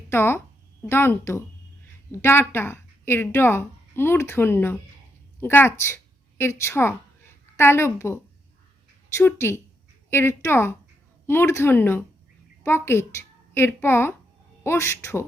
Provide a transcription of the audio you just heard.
ত দন্ত, ডাঁটা এর ড মূর্ধন্য, গাছ এর ছ তালব্য, ছুটি এর ট মূর্ধন্য, পকেট এর প ওষ্ঠ।